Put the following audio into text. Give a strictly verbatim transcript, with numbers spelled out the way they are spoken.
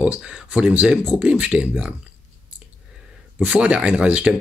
Vor demselben Problem stehen werden. Bevor der Einreisestempel